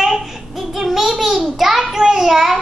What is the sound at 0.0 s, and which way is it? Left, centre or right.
Child singing, centre.